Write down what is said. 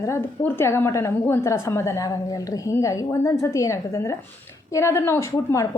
ಅದು ಪೂರ್ತಿ ಆಗೋ ಮಟ್ಟ ನಮಗೂ ಒಂಥರ ಸಮಾಧಾನ ಆಗಂಗಿಲ್ಲ ರೀ. ಹೀಗಾಗಿ ಒಂದೊಂದು ಸತಿ ಏನಾಗ್ತದೆ ಅಂದ್ರೆ, ಏನಾದರೂ ನಾವು ಶೂಟ್.